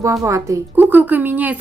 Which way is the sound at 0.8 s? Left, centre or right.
Right.